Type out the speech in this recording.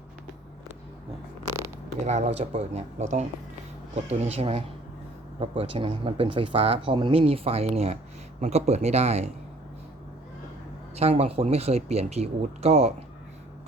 เวลาเราจะเปิดเนี่ย เราต้อง กดตัวนี้ใช่ไหม เราเปิดใช่ไหม มันเป็นไฟฟ้า พอมันไม่มีไฟเนี่ย มันก็เปิดไม่ได้ ช่างบางคนไม่เคยเปลี่ยนพีอูดก็